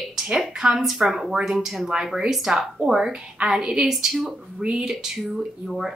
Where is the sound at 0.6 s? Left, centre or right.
Centre.